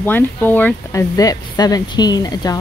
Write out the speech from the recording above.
1/4 a zip, $17.